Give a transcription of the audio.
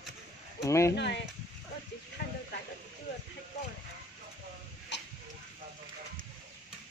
Me.